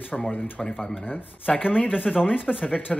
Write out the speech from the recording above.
For more than 25 minutes. Secondly, this is only specific to